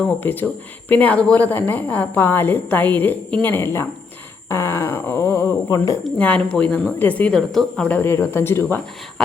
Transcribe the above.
ഒപ്പിച്ചു. പിന്നെ അതുപോലെ തന്നെ പാല്, തൈര് ഇങ്ങനെയെല്ലാം കൊണ്ട് ഞാനും പോയി നിന്ന് രസീതെടുത്തു. അവിടെ ഒരു 75 രൂപ.